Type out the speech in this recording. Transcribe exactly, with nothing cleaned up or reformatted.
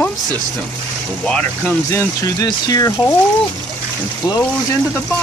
Pump system. The water comes in through this here hole and flows into the bottom.